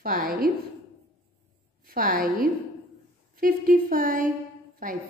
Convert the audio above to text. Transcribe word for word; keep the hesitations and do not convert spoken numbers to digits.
Five, five, fifty-five, five.